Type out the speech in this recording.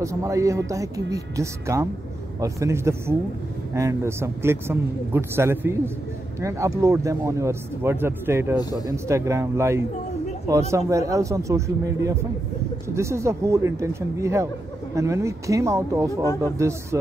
बस हमारा ये होता है कि we just come और finish the food and some click some good selfies and upload them on your WhatsApp status or Instagram live or somewhere else on social media. Fine. So this is the whole intention we have. And when we came out of this